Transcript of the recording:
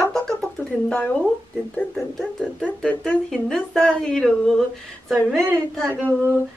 깜빡깜빡도 된다요. 뜬뜬뜬뜬뜬뜬뜬 흰 눈 사이로 썰매를 타고.